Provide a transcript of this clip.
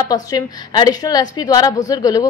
पश्चिम additional SP द्वारा बुजुर्ग लोगों।